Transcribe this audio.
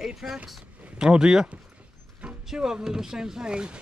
8 tracks. Oh, do you? Two of them are the same thing.